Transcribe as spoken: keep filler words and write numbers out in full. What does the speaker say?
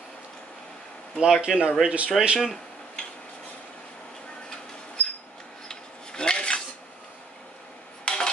Lock in our registration. Next.